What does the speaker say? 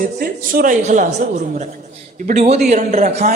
சேர்த்து சூரா இஹ்லாஸை ஒரு முறை இப்படி ஓதி 2 ரக்காயத்.